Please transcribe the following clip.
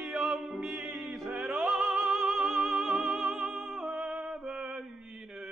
Io misero.